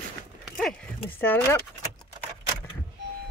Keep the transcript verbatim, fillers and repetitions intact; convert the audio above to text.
Okay, let me start it up.